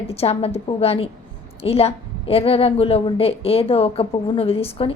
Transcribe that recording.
చామంతి పువ్వు కానీ ఇలా ఎర్ర రంగులో ఉండే ఏదో ఒక పువ్వును తీసుకొని.